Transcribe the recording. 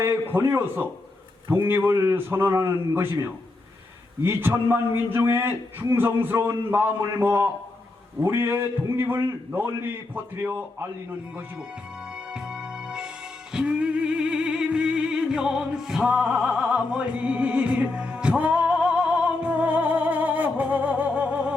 권위로서 독립을 선언하는 것이며 2천만 민중의 충성스러운 마음을 모아 우리의 독립을 널리 퍼뜨려 알리는 것이고. 기미년 3월 1일 정오.